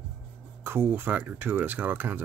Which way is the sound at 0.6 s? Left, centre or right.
Right.